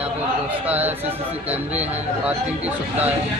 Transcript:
यहाँ पे व्यवस्था है, सीसीटीवी कैमरे हैं, पार्किंग की सुविधा है।